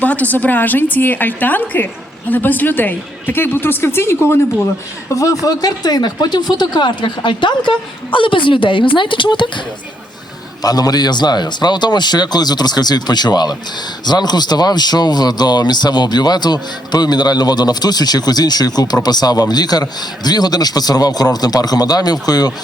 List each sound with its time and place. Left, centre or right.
0.0 s speech: centre
5.0 s speech: left
10.6 s speech: left